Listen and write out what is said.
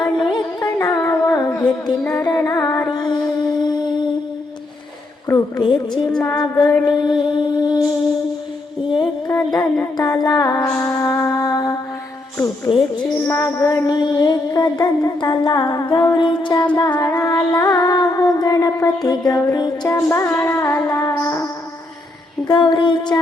अनेक नाव घेती नरनारी. कृपेची मागणी एकदंताला, कृपेची मागणी एकदंताला, गौरीच्या बाळाला हो गणपती गौरीच्या बाळाला, गौरीच्या.